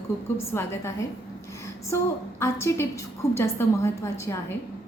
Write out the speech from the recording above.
खूप खूप स्वागत आहे. सो आजची टिप खूप जास्त महत्त्वाची आहे.